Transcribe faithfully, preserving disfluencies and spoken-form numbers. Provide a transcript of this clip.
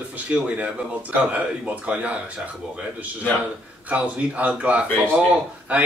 Verschil in hebben. Want kan, hè? Iemand kan jarig zijn geworden. Hè? Dus ze Ja. gaan, gaan ons niet aanklagen van, oh, hij